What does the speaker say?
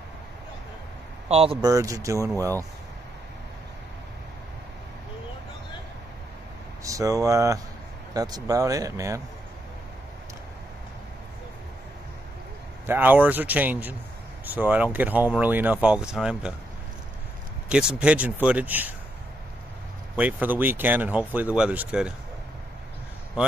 All the birds are doing well. So, that's about it, man. The hours are changing, so I don't get home early enough all the time to get some pigeon footage. Wait for the weekend, and hopefully the weather's good.